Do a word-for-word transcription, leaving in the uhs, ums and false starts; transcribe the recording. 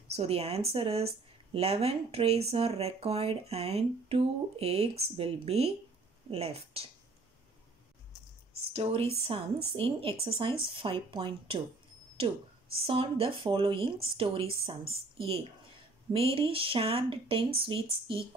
So the answer is eleven trays are required and two eggs will be left. Story sums in exercise five point two. two. Solve the following story sums. A. Mary shared ten sweets equally.